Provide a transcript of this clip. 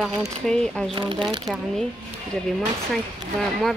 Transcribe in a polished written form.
La rentrée, agenda, carnet, vous avez moins 5, moins.